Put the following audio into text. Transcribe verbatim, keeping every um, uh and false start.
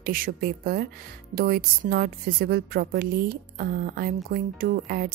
Tissue paper, though it's not visible properly. Uh, I'm going to add